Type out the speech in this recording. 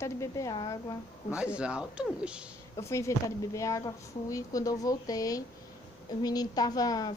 De beber água. Mais alto, oxi. Eu fui inventar de beber água, fui. Quando eu voltei, o menino tava.